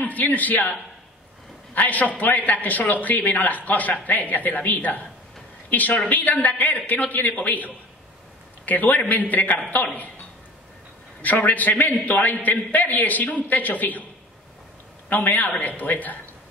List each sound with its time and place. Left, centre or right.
0.0 s a man's voice: left
11.2 s a man's voice: left
15.0 s a man's voice: left